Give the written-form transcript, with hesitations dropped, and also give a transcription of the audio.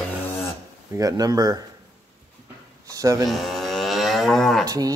We got number 17.